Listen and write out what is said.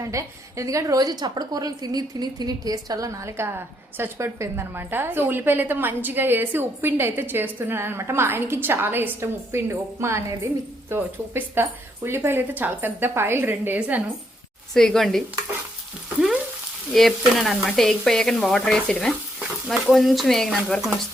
అంటే ఎందుకంటే రోజు చప్పడి కూరలు తిని తిని తిని టేస్ట్ వల్ల నాలుక చచ్చిపడిపోయింది అనమాట. సో ఉల్లిపాయలు అయితే మంచిగా వేసి ఉప్పిండి అయితే చేస్తున్నాను అనమాట. మా ఆయనకి చాలా ఇష్టం ఉప్పిండి ఉప్మా అనేది, మీకు చూపిస్తా. ఉల్లిపాయలు అయితే చాలా పెద్ద పాయలు 2 వేసాను. సో ఇగోండి ఏపుతున్నాను అనమాట. ఏగిపోయాక వాటర్ వేసేయడమే, మరి కొంచెం వేగినంత వరకు ఉంచుతాను.